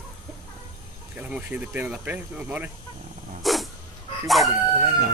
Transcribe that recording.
Aquela manchinha de pena da pé, não mora.